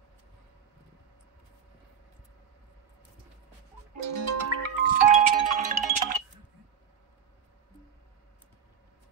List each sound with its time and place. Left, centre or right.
4.0 s music: right
4.8 s music: centre